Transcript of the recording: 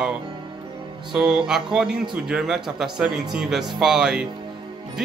So according to Jeremiah chapter 17 verse 5,